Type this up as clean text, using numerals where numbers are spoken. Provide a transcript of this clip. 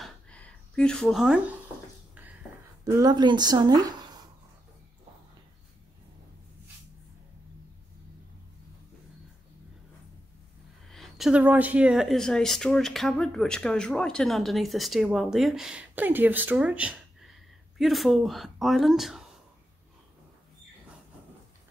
Beautiful home, lovely and sunny. To the right here is a storage cupboard which goes right in underneath the stairwell there. Plenty of storage. Beautiful island.